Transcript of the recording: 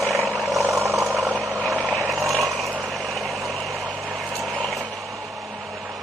(no speech)